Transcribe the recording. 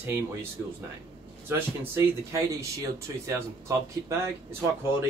Team or your school's name. So as you can see, the KDShield 2000 club kit bag is high quality.